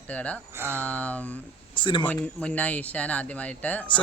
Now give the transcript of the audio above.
തട്ടുകട സിനിമ. മുന്ന ഈശാൻ ആദ്യമായിട്ട്.